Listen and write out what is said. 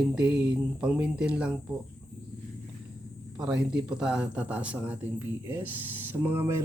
Maintain, pang-maintain lang po para hindi po tataas ang ating BS. Sa mga may